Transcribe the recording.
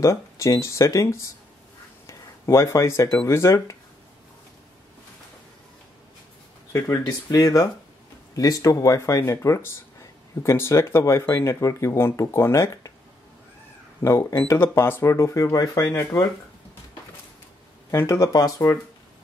The change settings, Wi-Fi setup wizard. So it will display the list of Wi-Fi networks. You can select the Wi-Fi network you want to connect. Now enter the password of your Wi-Fi network. Enter the password.